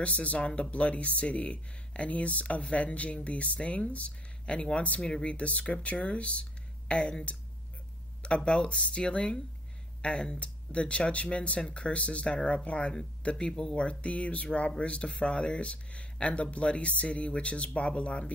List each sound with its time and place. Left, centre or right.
0.0 s speech: left
8.5 s speech: left
13.5 s speech: centre
13.7 s speech: left